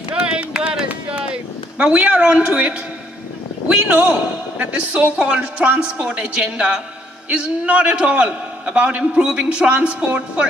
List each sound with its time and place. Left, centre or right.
0.1 s run: centre
3.6 s a man's voice: centre